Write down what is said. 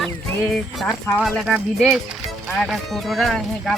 এ তার খাওয়াল একটা বিদেশ আর একটা ছোটটা।